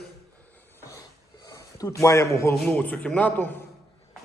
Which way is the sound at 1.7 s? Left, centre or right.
Left.